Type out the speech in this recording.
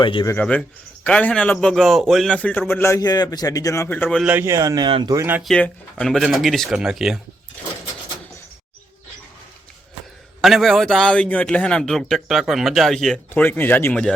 જાય ભેગા ભેગ. કાલે છે ને લગભગ ઓઇલના ફિલ્ટર બદલાવીએ, પછી આ ડીઝલના ફિલ્ટર બદલાવીએ અને ધોઈ નાખીએ અને બધામાં ગીરીશ કરી નાખીએ. અને ભાઈ હવે તો આ આવી ગયું એટલે હે ને થોડુંક ટ્રેક્ટર રાખવાની મજા આવી છે, થોડીકની જાજી મજા.